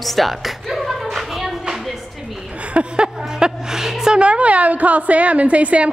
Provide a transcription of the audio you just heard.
Stuck. You handed this to me. So normally I would call Sam and say, Sam,